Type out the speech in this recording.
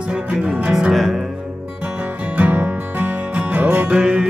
Smoking stack. Oh, baby.